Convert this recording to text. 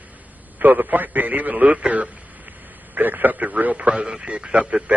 So the point being, even Luther accepted real presence. He accepted